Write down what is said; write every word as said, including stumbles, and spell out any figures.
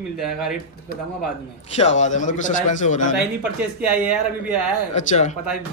मिल जाएगा, रेट बताऊंगा बाद में। क्या बात है, मतलब कुछ सस्पेंस हो रहा है। पता ही नहीं परचेज किया है यार, अभी भी आया है। अच्छा। पता ही।